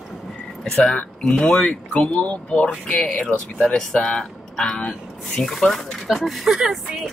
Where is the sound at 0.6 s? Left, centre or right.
Centre.